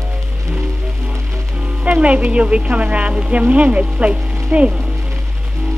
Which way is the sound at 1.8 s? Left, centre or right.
Right.